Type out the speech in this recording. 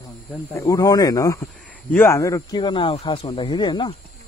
उठाउने होइन, यो हामीहरू के गर्न आएको खास भन्दाखेरि होइन।